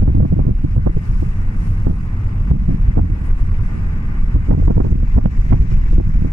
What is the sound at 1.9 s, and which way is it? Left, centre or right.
Heart sounds, right.